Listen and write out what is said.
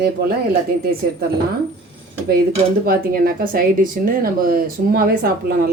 இதே போல் எல்லாத்தையும் தேய்ச்சி எடுத்துடலாம். இப்போ இதுக்கு வந்து பார்த்திங்கனாக்கா சைட் டிஷ்ஷுன்னு நம்ம சும்மாவே சாப்பிட்லாம். நல்லா.